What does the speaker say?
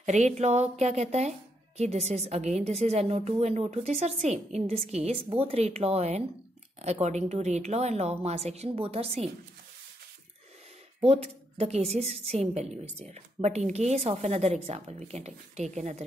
Rate law क्या कहता है कि this is again, this is NO2 and O2, these are same. In this case both rate law and according to rate law and law of mass action both are same. Both the cases same value is there. But in case of another example, we can take another.